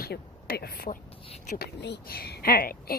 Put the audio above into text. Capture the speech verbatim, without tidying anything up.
You're barefoot, stupid me. Alright.